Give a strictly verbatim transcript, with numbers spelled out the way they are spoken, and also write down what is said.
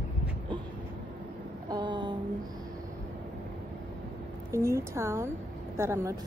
Um, a new town that I'm not